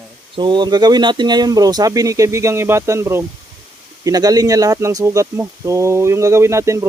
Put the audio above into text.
So ang gagawin natin ngayon bro, sabi ni kaibigang Ibatan bro, pinagaling niya lahat ng sugat mo. So yung gagawin natin bro,